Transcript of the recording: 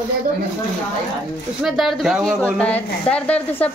उसमें दर्द भी ठीक होता है, दर्द सब।